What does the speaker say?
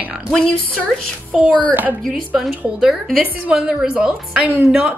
When you search for a beauty sponge holder, this is one of the results. I'm not